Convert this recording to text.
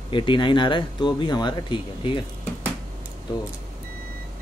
89 आ रहा है, तो अभी हमारा ठीक है, ठीक है। तो।